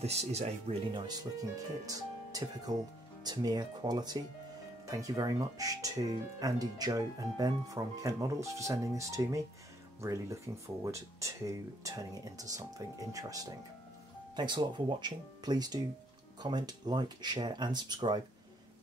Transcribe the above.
This is a really nice looking kit, typical Tamiya quality. Thank you very much to Andy, Joe and Ben from Kent Models for sending this to me. Really looking forward to turning it into something interesting. Thanks a lot for watching. Please do comment, like, share and subscribe.